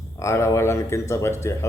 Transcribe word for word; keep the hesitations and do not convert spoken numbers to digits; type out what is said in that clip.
ఆడవాళ్ళని కించపరిచే.